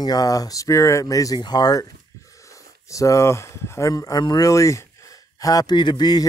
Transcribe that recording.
Spirit, amazing heart. So I'm really happy to be here.